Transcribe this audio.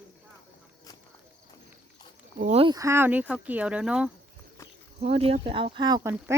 โอ้ยข้าวนี่เขาเกี่ยวแล้วเนาะ โอ้เดี๋ยวไปเอาข้าวก่อนแป๊บ